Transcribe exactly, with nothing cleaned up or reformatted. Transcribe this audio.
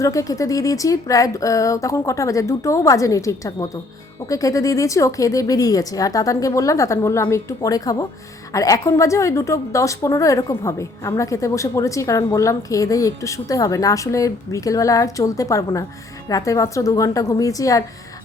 রুদ্রকে খেতে দিয়ে দিয়েছি প্রায়, তখন কটা বাজে, দুটোও বাজেনি ঠিকঠাক মতো। ওকে খেতে দিয়ে দিয়েছি, ও খেয়ে দিয়ে বেরিয়ে গেছে। আর তাতানকে বললাম, তাতান বললো আমি একটু পরে খাবো। আর এখন বাজে ওই দুটো দশ পনেরো এরকম হবে। আমরা খেতে বসে পড়েছি, কারণ বললাম খেয়ে দিয়ে একটু শুতে হবে, না আসলে বিকেলবেলা আর চলতে পারবো না। রাতে মাত্র দু ঘন্টা ঘুমিয়েছি আর।